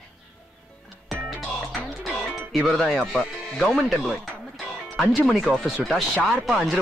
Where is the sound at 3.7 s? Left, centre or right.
Centre.